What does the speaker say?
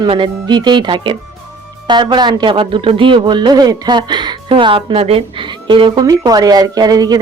মানে দিতেই থাকে। তারপর আন্টি আবার দুটো দিয়ে বললো এটা আপনাদের, এরকমই করে আর কি। আর এদিকে।